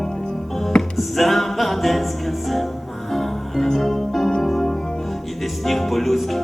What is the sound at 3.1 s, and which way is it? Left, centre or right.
Music, centre.